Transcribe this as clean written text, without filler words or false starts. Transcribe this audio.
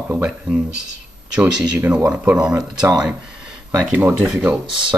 Of weapons choices you're going to want to put on at the time make it more difficult. So.